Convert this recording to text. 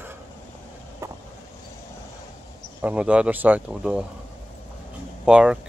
On the other side of the park.